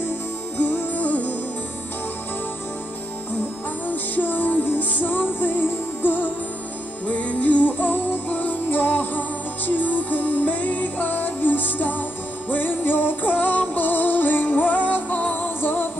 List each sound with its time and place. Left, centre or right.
0.6 s music: left
3.8 s music: left
7.1 s music: left